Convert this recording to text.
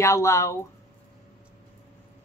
Yellow.